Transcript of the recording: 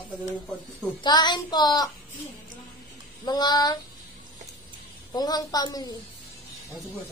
Kain po. Mga Punghang family.